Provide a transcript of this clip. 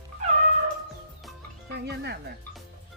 สร้างย่านาคน่ะ